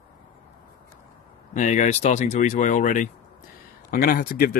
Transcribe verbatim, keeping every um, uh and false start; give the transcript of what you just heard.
There you go, starting to eat away already. I'm gonna have to give this